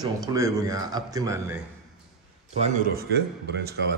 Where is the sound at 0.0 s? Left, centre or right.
Centre.